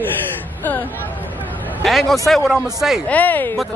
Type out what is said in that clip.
I ain't gonna say what I'm gonna say. Hey. But the